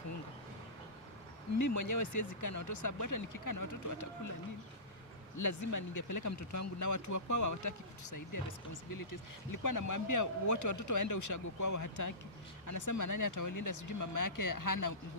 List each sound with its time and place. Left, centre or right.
1.6 s speech: left
5.4 s speech: left